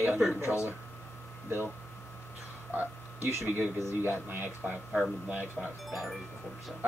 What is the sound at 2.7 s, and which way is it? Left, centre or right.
Speech, right.